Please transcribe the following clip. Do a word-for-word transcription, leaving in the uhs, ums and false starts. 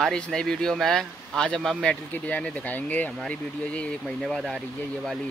हमारी इस नई वीडियो में आज हम अब मेटल की डिजाइनें दिखाएंगे। हमारी वीडियो ये एक महीने बाद आ रही है ये वाली।